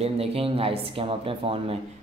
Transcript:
देखेंगे गाइस कि हम अपने फ़ोन में।